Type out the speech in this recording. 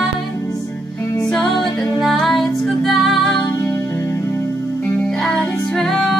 So when the lights go down, that is where.